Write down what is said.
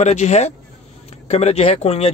Câmera de ré com linha